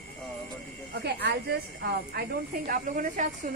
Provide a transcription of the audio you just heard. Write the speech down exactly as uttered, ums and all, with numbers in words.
Okay, I'll just, uh, I don't think आप लोगों ने शायद सुना।